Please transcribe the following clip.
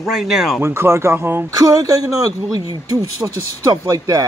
Right now. When Clark got home, Clark, I cannot believe you do such a stuff like that.